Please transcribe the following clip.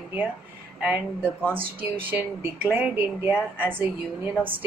India, and the Constitution declared India as a union of states.